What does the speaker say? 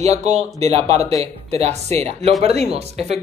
De la parte trasera. Lo perdimos, efectivamente.